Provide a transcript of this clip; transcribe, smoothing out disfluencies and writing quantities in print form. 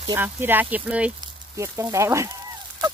เก็บ อ่ะ พี่ดาเก็บเลย เก็บจังได๋วะ